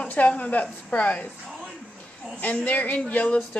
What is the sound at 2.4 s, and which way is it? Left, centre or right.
Speech, left.